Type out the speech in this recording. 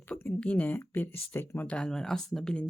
Bugün yine bir istek model var. Aslında bilindik.